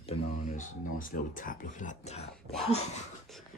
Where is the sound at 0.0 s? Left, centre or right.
Left.